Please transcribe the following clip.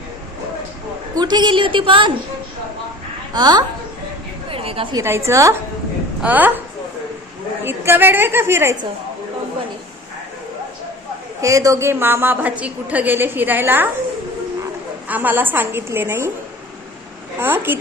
कुठे गेली होती पण? अ वेळ का फिरायचं? अ इतका वेळ का फिरायचं? कंपनी. हे दोघे मामा भाची कुठं गेले फिरायला, आम्हाला सांगितले नाही. किती?